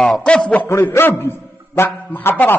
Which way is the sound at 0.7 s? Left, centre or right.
Left.